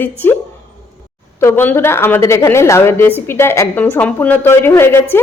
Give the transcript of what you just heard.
দিচ্ছি। তো বন্ধুরা, আমাদের এখানে লাউয়ের রেসিপিটা একদম সম্পূর্ণ তৈরি হয়ে গেছে।